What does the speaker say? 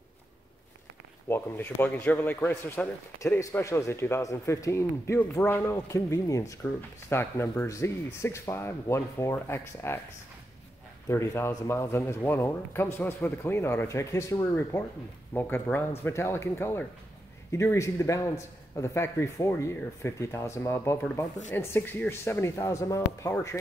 Welcome to Sheboygan's River Lake Chrysler Center. Today's special is a 2015 Buick Verano Convenience Group, stock number Z6514XX. 30,000 miles on this one owner. Comes to us with a clean auto check history report, mocha bronze metallic in color. You do receive the balance of the factory 4-year, 50,000 mile bumper to bumper and 6-year, 70,000 mile powertrain.